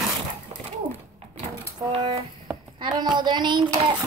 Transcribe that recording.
For, I don't know their names yet.